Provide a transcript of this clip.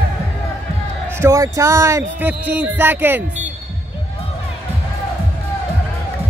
Short time, 15 seconds.